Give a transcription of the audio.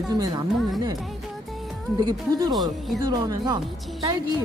요즘에는 안 먹는데 되게 부드러워요. 부드러우면서 딸기.